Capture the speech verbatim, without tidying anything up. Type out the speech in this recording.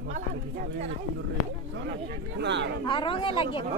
रङै लागि।